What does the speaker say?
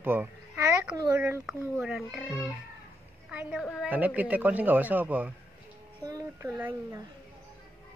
Apa? Ada kemburan-kemburan terus. Kadang Tane pitik kon sing gawa sapa? Sing lucu nanya.